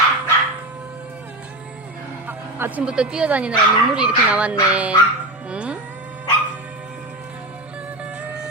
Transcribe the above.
아침부터 뛰어다니느라 눈물이 이렇게 나왔네. 응?